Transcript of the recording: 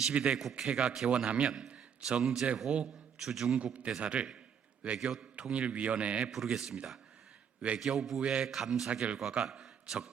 22대 국회가 개원하면 정재호 주중국 대사를 외교통일위원회에 부르겠습니다. 외교부의 감사 결과가